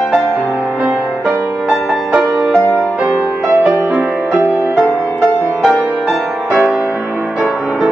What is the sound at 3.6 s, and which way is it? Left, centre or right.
Music, right.